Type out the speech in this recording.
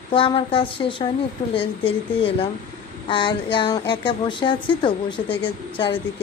তো আমার কাজ শেষ হয়নি, একটু দেরিতেই এলাম। আর একা বসে আছি তো, বসে থেকে চারিদিকে।